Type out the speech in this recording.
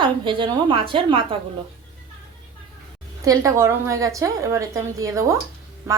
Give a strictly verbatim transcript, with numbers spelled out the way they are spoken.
আমি ভেজে নেবো মাছের মাথাগুলো। তেলটা গরম হয়ে গেছে, এবার এতে আমি দিয়ে দেবো।